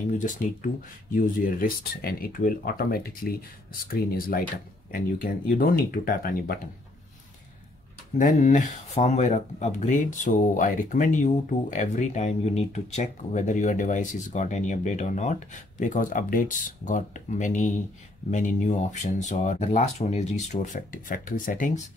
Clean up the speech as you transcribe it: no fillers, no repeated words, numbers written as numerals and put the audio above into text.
You just need to use your wrist and it will automatically screen is light up, and you don't need to tap any button. Then firmware upgrade. So I recommend you to every time you need to check whether your device has got any update or not, because updates got many, many new options. Or the last one is restore factory settings.